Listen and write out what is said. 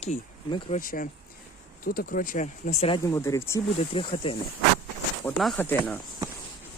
Ми, коротше, тут, коротше, на середньому деревці буде три хатини. Одна хатина.